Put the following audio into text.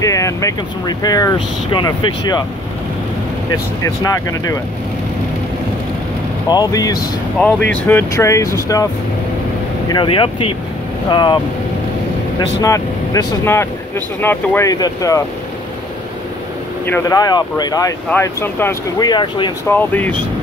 and making some repairs is going to fix you up. It's not going to do it. All these hood trays and stuff, you know, the upkeep. This is not the way that you know, that I operate. I sometimes, because we actually install these.